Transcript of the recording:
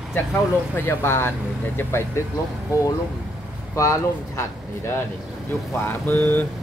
จะเข้าโรงพยาบาลนี่จะไปตึกร่มโพธิ์ร่มฟ้าร่มฉัตรนี่เด้อนี่อยู่ขวามือ